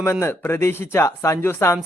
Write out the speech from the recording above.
പ്രതീക്ഷിച്ച സഞ്ജു.